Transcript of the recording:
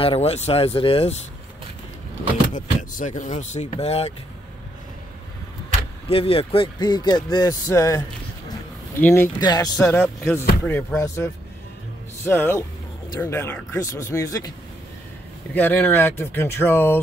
Matter what size it is. Let me put that second row seat back. Give you a quick peek at this unique dash setup because it's pretty impressive. So, turn down our Christmas music. You've got interactive controls.